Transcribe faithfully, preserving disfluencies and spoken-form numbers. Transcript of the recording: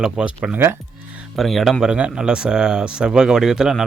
Post பண்ணுங்கள். பாருங்கள், இடம் பாருங்கள், நல்லா ச செவ்வக வடிவத்தில்.